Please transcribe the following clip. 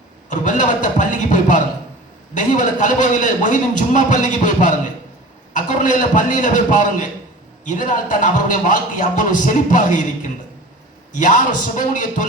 ஒரு வெள்ளவத்த பள்ளிக்கு போய் பாருங்க, தெஹிவல கலுபோவில மொஹிதீன் ஜும்மா பள்ளிக்கு போய் பாருங்க, அக்குர்ணையில பள்ளியில போய் பாருங்க. இதனால் தான் அவருடைய வாழ்க்கை அவ்வளவு செழிப்பாக இருக்கின்றது. யார் சுபவுடைய